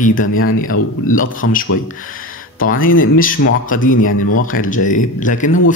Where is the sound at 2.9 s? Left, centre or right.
Left.